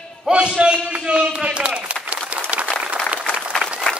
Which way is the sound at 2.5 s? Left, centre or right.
Right.